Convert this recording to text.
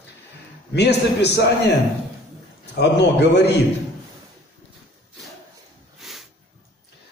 Место Писания одно говорит.